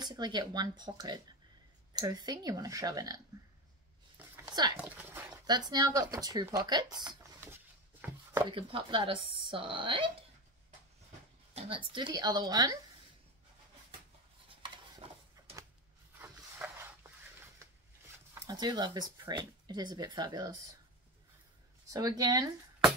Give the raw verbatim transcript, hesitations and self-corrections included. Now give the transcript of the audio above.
Basically get one pocket per thing you want to shove in it. So that's now got the two pockets. So we can pop that aside and let's do the other one. I do love this print. It is a bit fabulous. So again,